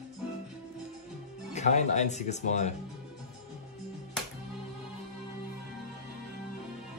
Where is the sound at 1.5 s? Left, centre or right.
Centre.